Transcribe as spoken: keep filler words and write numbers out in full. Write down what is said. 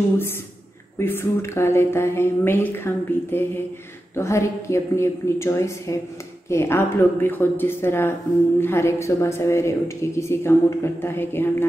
Juice, कोई fruit खा लेता है, मिल्क हम पीते हैं। तो हर एक की अपनी अपनी चॉइस है कि आप लोग भी ख़ुद जिस तरह हर एक सुबह सवेरे उठ के किसी का मूड करता है कि हम।